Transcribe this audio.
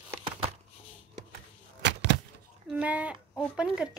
मैं ओपन करके।